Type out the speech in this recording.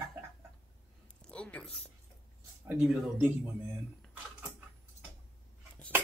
Focus. I give you the little dinky one, man.